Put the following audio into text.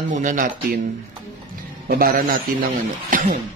Muna natin. Babara natin ng ano.